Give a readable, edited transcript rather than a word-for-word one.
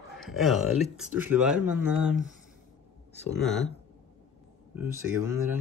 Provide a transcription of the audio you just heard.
Ja, det er litt stusslig vær, men sånn er det. Usikker på om det regner.